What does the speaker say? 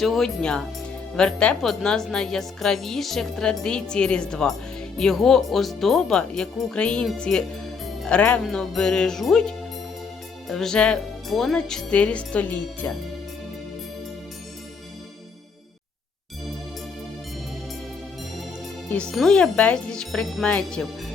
Цього дня. Вертеп – одна з найяскравіших традицій Різдва. Його оздоба, яку українці ревно бережуть вже понад 4 століття. Існує безліч прикметів.